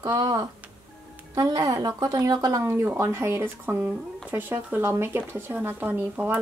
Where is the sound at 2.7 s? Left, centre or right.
Right.